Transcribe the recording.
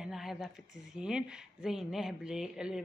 هنا هذا في التزيين زيناه.